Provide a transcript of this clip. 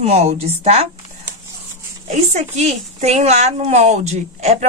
Moldes, tá? Isso aqui tem lá no molde, é pra